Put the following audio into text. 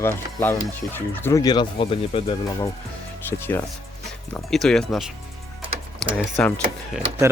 Lałem dzisiaj już drugi raz wodę, nie będę wylewał trzeci raz. No i tu jest nasz samczyk.